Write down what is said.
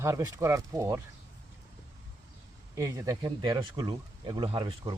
Harvest করার পর এই যে দেখেন ঢেঁড়সগুলো, এগুলো হারভেস্ট করব।